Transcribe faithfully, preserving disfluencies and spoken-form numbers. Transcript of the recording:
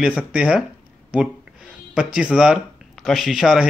ले सकते हैं, वो पच्चीस हज़ार का शीशा रहे।